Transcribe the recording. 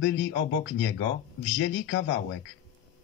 Byli obok niego, wzięli kawałek.